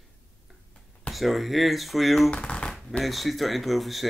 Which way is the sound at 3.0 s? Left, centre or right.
Centre.